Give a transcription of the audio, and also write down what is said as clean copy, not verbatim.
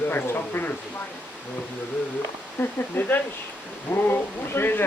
Bak çarpılırsın. Neden? Bu şeyle.